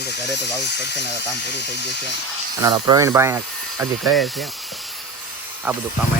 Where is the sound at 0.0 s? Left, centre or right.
Left.